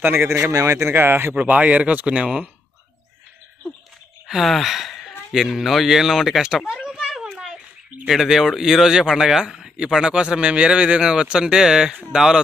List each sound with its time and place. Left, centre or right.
0.0 s speech: right
0.5 s speech: right
0.9 s speech: right
1.3 s speech: right
4.3 s speech: centre